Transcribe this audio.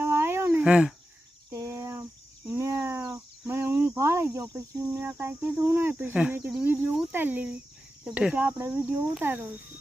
આવ્યો ને તે મેં મને હું ભાળાઈ ગયો. પછી મેં કાંઈ કીધું નહીં. પછી મેં કીધું વિડીયો ઉતારી લેવી, તો પછી આપણે વિડીયો ઉતાર્યો.